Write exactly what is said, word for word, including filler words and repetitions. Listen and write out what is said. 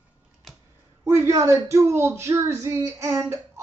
We've got a dual jersey and